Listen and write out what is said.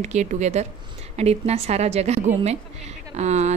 किए together and इतना सारा जगह घूमे।